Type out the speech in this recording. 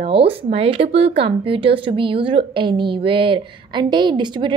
Allows multiple computers to be used anywhere. అంటే distributed.